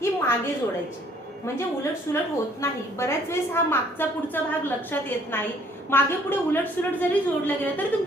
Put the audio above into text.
ही मागे जोडायची, म्हणजे उलट सुलट होत नाही. बऱ्याच वेळेस हा मागचा पुढचा भाग लक्षात येत नाही. मागे पुढे उलट सुलट जरी जोडलं गेलं तरी.